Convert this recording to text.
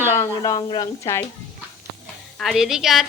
রং রং রং চাই। আর এদিকে।